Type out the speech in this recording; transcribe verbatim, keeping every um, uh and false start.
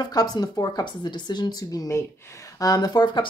Of Cups and the Four of Cups is a decision to be made. Um, the Four of Cups.